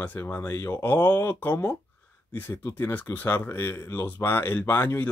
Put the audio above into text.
Semana. Y yo, oh, ¿cómo? Dice, tú tienes que usar el baño y